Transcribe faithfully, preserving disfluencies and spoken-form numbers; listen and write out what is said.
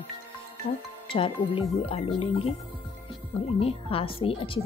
अब चार उबले हुए आलू लेंगे और इन्हें हाथ से ही अच्छी।